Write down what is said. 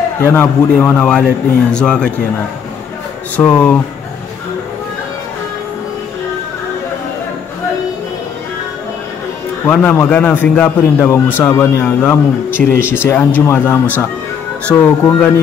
Yana buɗe mana wallet ɗin yanzu haka kenan. So wannan maganan fingerprint da ba mu sa ba ne, za mu cire shi, sai an jima za mu sa. So kun gani.